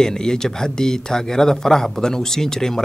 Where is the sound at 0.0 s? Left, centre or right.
Centre.